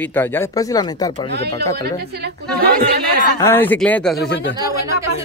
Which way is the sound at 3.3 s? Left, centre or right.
Centre.